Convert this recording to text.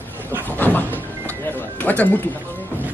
Wacha mtu.